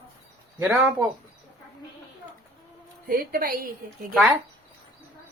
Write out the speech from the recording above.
घे ना हे ते बाई, हे घे. काय?